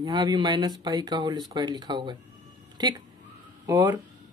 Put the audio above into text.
यहाँ भी minus pi का होल स्क्वायर लिखा हुआ है, ठीक। और